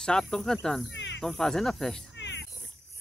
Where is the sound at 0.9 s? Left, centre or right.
Left.